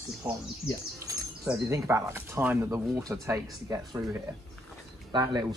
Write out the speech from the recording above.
The pond. Yeah. So if you think about like the time that the water takes to get through here, that little